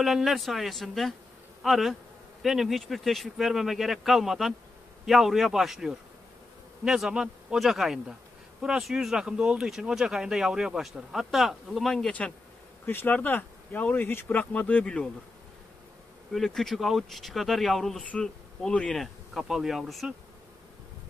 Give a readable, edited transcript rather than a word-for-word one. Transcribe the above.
Polenler sayesinde arı benim hiçbir teşvik vermeme gerek kalmadan yavruya başlıyor. Ne zaman? Ocak ayında. Burası 100 rakımda olduğu için Ocak ayında yavruya başlar. Hatta ılıman geçen kışlarda yavruyu hiç bırakmadığı bile olur. Böyle küçük avuç içi kadar yavrulusu olur yine, kapalı yavrusu.